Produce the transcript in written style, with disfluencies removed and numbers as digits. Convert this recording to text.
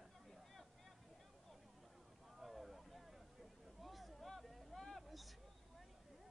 Yeah. I love that movie. It's so good. You said that he was.